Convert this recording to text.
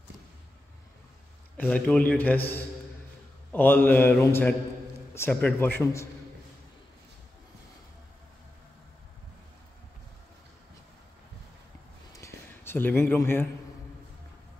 As I told you, it has all rooms had separate washrooms. So living room here.